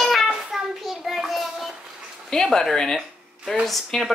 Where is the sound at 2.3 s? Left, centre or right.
Centre.